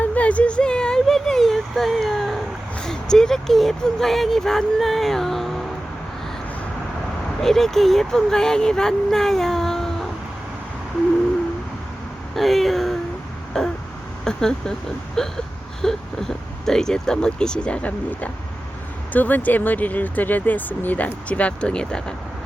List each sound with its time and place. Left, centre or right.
0.0 s a sound: left; by 2.4 s centre
2.7 s speech: centre
7.4 s speech: centre
12.3 s speech: centre
13.5 s throat clearing: centre
14.3 s speech: centre